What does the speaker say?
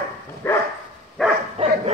(no speech)